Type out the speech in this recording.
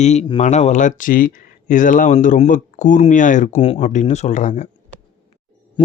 மன வளர்ச்சி இதெல்லாம் வந்து ரொம்ப கூர்மையாக இருக்கும் அப்படின்னு சொல்கிறாங்க.